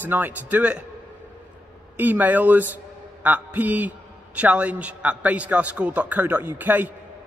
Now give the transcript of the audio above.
Tonight to do it. Email us at pechallenge@baysgarthschool.co.uk.